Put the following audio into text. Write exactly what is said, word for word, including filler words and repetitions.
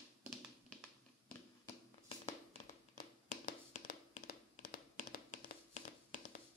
(no speech)